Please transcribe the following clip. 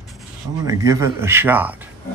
I'm going to give it a shot.